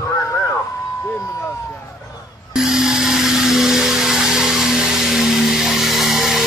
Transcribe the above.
Right now. Give him another shot.